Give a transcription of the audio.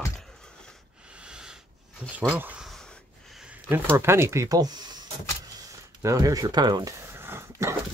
Well, in for a penny, people. Now here's your pound.